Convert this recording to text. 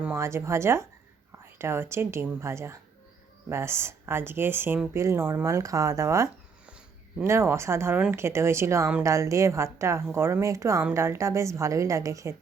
মাছ ভাজা, আর এটা হচ্ছে ডিম ভাজা। ব্যাস, আজকে সিম্পল নর্মাল খাওয়া দাওয়া। না, অসাধারণ খেতে হয়েছিল আম ডাল দিয়ে ভাতটা। গরমে একটু আম ডালটা বেশ ভালোই লাগে খেতে।